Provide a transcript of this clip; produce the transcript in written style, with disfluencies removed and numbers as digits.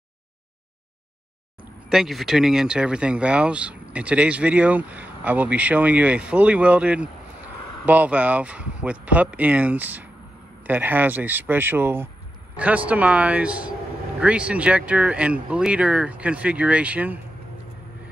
Thank you for tuning in to Everything Valves. In today's video, I will be showing you a fully welded ball valve with pup ends that has a special customized grease injector and bleeder configuration.